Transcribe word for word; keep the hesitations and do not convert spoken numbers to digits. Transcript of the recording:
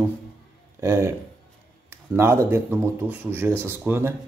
é, nada dentro do motor, sujeira, essas coisas, né?